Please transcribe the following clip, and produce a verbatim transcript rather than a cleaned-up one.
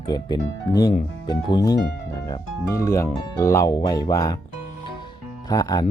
เกิดเป็นยิ่งเป็นผู้ยิ่งนะครับ มีเรื่องเล่าไว้ว่า พระอาน